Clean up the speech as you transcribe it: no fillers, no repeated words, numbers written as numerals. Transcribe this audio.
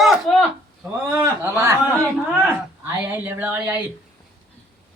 આઈ આઈ લેબડા વાળી આઈ.